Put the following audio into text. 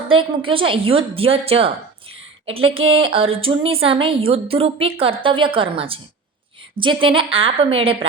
એક મૂક્યો છે યુદ્ધ ચ, એટલે કે અર્જુનની સામે યુદ્ધરૂપી કર્તવ્ય કર્મ છે જે તેને આપમેળે.